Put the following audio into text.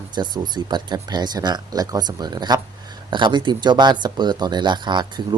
จะสูสีปัดกันแพ้ชนะและก็เสมอนะครับ ที่ทีมเจ้าบ้านสเปอร์ต่อในราคาครึ่งลูก